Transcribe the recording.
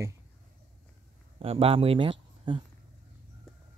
30 m.